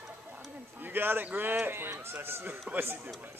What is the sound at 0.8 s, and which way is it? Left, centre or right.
Speech, right.